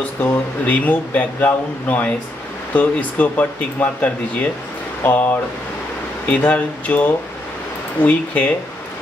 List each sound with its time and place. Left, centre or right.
0.7 s speech: centre